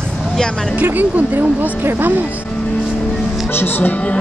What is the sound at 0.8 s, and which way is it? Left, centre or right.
Speech, right.